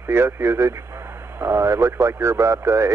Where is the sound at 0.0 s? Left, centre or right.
Right.